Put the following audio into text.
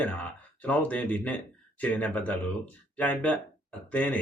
တာကျွန်တော်တို့အသင်းဒီနှစ်ခြေနေနဲ့ပတ်သက်လို့ပြိုင်ဘက်အသင်းတွေ။